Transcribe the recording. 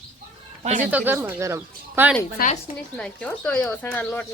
હજી તો ગરમા ગરમ પાણી છાશ નહીં નાખ્યો તો એવો ચણા લોટ.